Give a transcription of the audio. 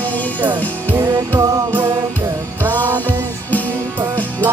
Maker, miracle worker, promise keeper.